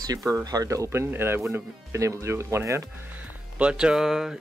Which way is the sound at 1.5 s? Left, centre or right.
Right.